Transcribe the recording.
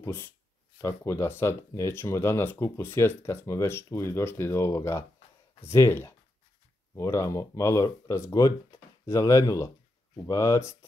Kupus, tako da sad nećemo danas kupus jest kad smo već tu i došli do ovoga zelja. Moramo malo razgoditi zelenilo, ubaciti.